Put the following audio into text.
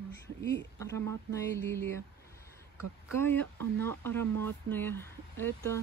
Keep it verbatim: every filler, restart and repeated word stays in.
И ароматная лилия. Какая она ароматная. Это.